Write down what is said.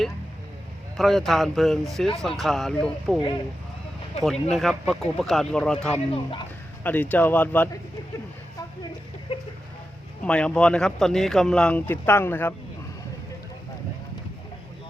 พระราชทานเพลิงซื้อสังขารหลวงปู่ ผลนะครับ พระครูประกาศวรธรรม อดีตเจ้าวาดวัด ใหม่อำพรนะครับ ตอนนี้กำลังติดตั้งนะครับ